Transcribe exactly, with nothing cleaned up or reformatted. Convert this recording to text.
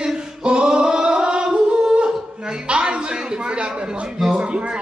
Oh, Now you I literally forgot that part. No.